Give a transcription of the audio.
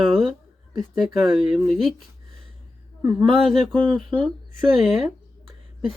Biz tekrar verelim dedik. Mağaza konusu şöyle.